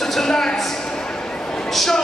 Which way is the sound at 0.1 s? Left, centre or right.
Centre.